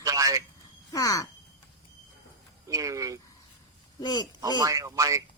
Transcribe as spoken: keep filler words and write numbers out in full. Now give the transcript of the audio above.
ใจ ค่ะ อืม เลข เอาไหมเอาไหม